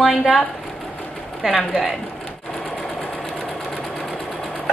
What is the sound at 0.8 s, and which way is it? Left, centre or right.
Sewing machine, left.